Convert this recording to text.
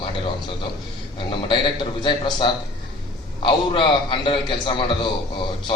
ಮಾಡಿರುವಂಥದ್ದು. ನಮ್ಮ ಡೈರೆಕ್ಟರ್ ವಿಜಯ್ ಪ್ರಸಾದ್ ಅವರ ಅಂಡರಲ್ಲಿ ಕೆಲಸ ಮಾಡೋದು ಇಟ್ಸ್.